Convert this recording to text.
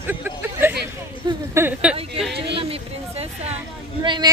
Ay, qué chula mi princesa. Renee.